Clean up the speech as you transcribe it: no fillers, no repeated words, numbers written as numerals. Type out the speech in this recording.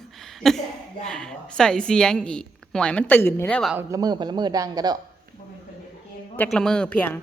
ใส่เสียงอีก ห่วย มันตื่นนี่แหละว่าละเมอ ละเมอดังกะดอก จักละเมอเพียง